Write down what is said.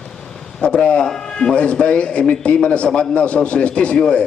આપણા મહેશભાઈ, એમની ટીમ અને સમાજના સૌ શ્રેષ્ઠીશ્રીઓએ.